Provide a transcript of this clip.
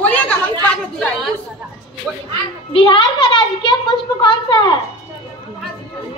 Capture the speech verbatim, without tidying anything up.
बोलिएगा, हम बाद में दुराएंगे। बिहार का राजकीय पुष्प कौन सा है?